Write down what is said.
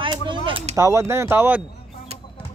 Tawad na yun, tawad.